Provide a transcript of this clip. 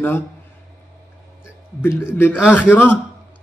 للآخرة.